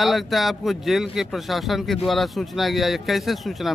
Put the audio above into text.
लगता है आपको जेल के प्रशासन के द्वारा सूचना गया, या कैसे सूचना?